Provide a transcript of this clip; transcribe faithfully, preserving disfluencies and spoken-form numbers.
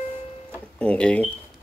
Okay.